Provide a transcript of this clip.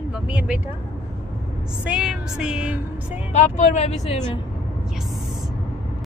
Mummy and बेटा same same same. पापा और मैं भी सेम है। यस।